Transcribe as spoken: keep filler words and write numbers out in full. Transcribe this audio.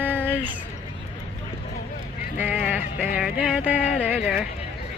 There, there, there, there, there, there.